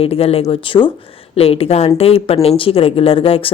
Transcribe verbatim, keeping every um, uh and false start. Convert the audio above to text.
లేట్గా లేగొచ్చు. లేట్గా అంటే ఇప్పటి నుంచి రెగ్యులర్గా ఎక్సర్సైజ్.